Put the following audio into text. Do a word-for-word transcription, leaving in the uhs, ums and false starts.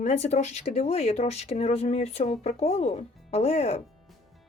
Мене це трошечки дивує, я трошечки не розумію в цьому приколу, але.